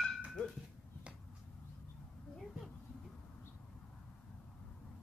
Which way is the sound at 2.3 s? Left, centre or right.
Centre.